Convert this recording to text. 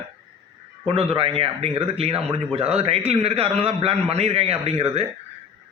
கொண்டு வந்துடுவாங்க அப்படிங்கிறது க்ளீனாக முடிஞ்சு போச்சு. அதாவது டைட்டில் வின்னருக்கு அருண் தான் பிளான் பண்ணியிருக்காங்க அப்படிங்கிறது.